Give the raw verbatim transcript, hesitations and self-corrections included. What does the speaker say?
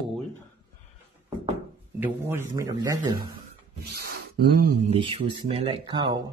The wall is made of leather. Mmm, the shoes smell like cow.